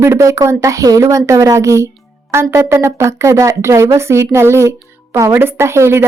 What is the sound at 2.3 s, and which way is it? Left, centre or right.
Speech, right.